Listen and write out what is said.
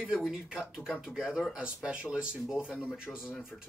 That we need to come together as specialists in both endometriosis and fertility.